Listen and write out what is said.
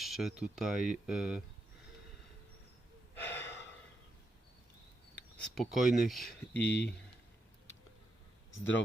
Jeszcze tutaj spokojnych i zdrowych.